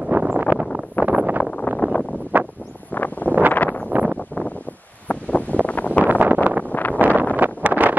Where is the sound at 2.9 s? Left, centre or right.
Left.